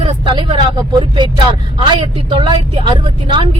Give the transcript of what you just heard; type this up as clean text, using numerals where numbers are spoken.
தலைவராக பொறுப்பேற்றார். 1964.